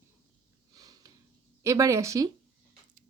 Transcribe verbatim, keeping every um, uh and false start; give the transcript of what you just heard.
এবারে আসি।